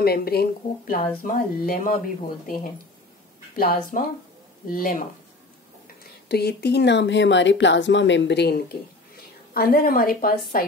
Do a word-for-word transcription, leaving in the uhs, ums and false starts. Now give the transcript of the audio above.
Membrane को plasma lemma भी बोलते हैं, प्लाज्मा लेमा। तो ये तीन नाम है हमारे प्लाज्मा मेम्ब्रेन के। अंदर हमारे पास।